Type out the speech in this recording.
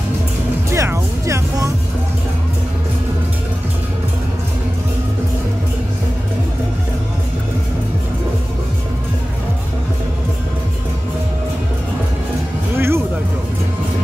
正王正官。雷虎大将。